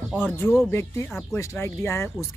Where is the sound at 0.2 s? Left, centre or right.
Left.